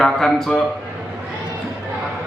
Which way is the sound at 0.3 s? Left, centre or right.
Centre.